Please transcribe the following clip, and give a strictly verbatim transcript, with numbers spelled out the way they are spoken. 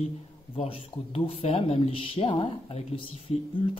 voire jusqu'aux dauphins, même les chiens, hein, avec le sifflet ultra.